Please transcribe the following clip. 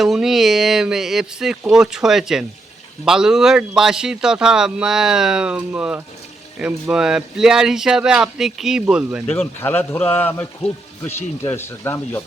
উনি FC coach হয়েছেন, বালুরঘাটবাসী তথা প্লেয়ার হিসাবে আপনি কি বলবেন? দেখুন, খেলাধুলা আমি খুব বেশি ইন্টারেস্টেড না, আমি।